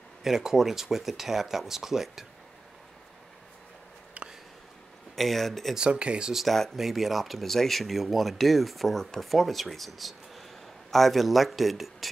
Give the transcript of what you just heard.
in accordance with the tab that was clicked. And in some cases, that may be an optimization you'll want to do for performance reasons. I've elected